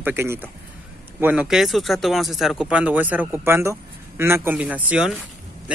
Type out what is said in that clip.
Pequeñito. Bueno, ¿qué sustrato vamos a estar ocupando? Voy a estar ocupando una combinación.